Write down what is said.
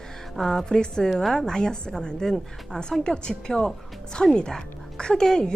브릭스와 마이어스가 만든 성격 지표서입니다. 크게.